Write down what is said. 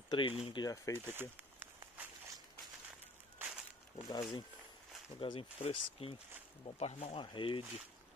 Trilhinho que já feito aqui. Lugarzinho fresquinho. Bom para armar uma rede.